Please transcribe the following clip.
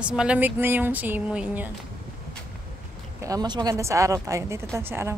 Mas malamig na yung simoy niya. Kaya mas maganda sa araw tayo. Dito tayo sa araw.